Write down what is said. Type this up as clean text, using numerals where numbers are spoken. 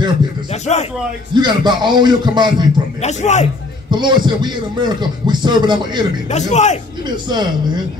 Their business. That's right. You got to buy all your commodity from them. That's right. The Lord said we in America, we serving our enemy. That's right. Give me a sign, man.